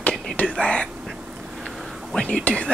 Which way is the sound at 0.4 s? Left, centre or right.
Left.